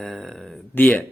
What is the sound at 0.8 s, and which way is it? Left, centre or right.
Speech, left.